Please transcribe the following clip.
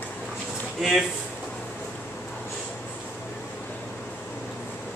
If